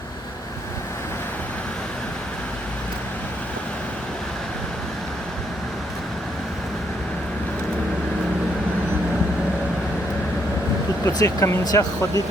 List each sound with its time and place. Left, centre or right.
11.0 s speech: left